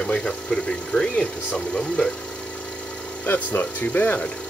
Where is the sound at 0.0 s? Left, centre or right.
Centre.